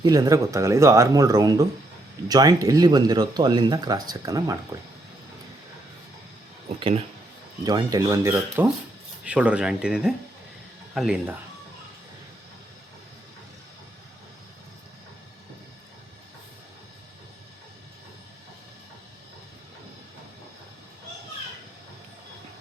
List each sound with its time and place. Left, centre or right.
0.0 s speech: centre
6.7 s speech: right; by 11.3 s centre